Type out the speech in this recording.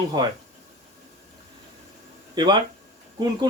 হয়। এবার কোন কোন